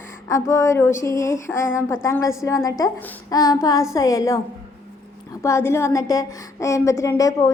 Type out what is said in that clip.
അപ്പോൾ രോഷി 10ാം ക്ലാസ്സിൽ വന്നിട്ട് പാസ്സായല്ലോ. അപ്പോൾ അതിൽ വന്നിട്ട് 82.